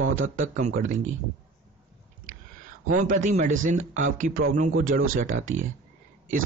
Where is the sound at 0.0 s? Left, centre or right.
Right.